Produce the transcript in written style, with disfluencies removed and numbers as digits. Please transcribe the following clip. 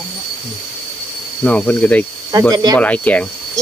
น้องเพิ่นก็ได้บ่หลายแกง